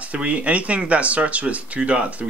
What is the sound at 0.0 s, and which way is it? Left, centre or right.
Speech, right.